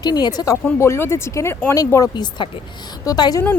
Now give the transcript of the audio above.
নিয়েছে, তখন বললো যে চিকেনের অনেক বড় পিস থাকে, তো তাই জন্য।